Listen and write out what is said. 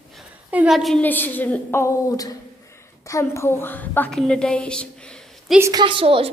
I imagine this is an old temple back in the days. This castle has